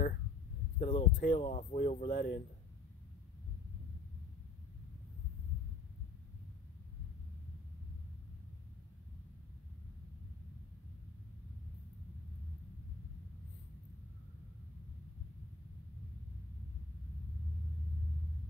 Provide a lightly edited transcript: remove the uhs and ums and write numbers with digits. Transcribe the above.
It's got a little tail off way over that end.